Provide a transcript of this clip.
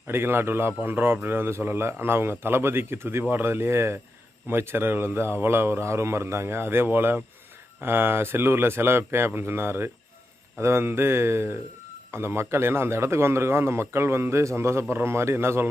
அடிக்கல் நாட்டு விழா பண்ணுறோம் அப்படின்னு வந்து சொல்லலை. ஆனால் அவங்க தளபதிக்கு துதி பாடுறதுலேயே அமைச்சர்கள் வந்து அவ்வளோ ஒரு ஆர்வமாக இருந்தாங்க. அதே போல் செல்லூரில் சிலை வைப்பேன் அப்படின்னு சொன்னார். அதை வந்து அந்த மக்கள், ஏன்னா அந்த இடத்துக்கு வந்திருக்கோம், அந்த மக்கள் வந்து சந்தோஷப்படுற மாதிரி என்ன சொல்லணும்.